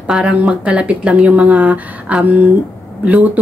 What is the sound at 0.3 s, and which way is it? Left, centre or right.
Speech, right.